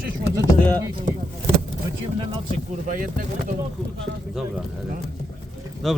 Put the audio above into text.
Przyszło za 40. To ciemne nocy, kurwa, jednego to... Dobra, Dobra.